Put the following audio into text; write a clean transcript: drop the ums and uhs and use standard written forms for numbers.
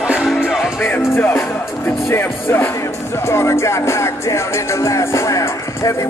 I'm amped up, the champ's up. Thought I got knocked down in the last round. Heavy.